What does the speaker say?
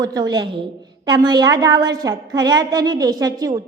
पोचवले आहे. त्यामुळे या 10 वर्षात खऱ्या अर्थाने देशाची.